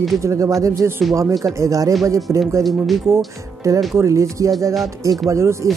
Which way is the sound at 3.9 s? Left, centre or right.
Right.